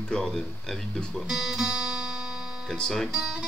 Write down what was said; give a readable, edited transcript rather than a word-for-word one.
Corde, à vide deux fois. 4, 5.